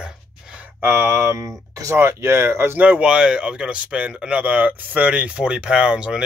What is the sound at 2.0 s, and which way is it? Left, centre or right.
Speech, right.